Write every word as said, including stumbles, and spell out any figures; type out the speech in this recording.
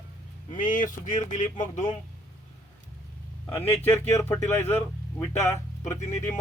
मी Sudhir Dilip Magdum, nature care fertiliser विटा प्रतिनिधी.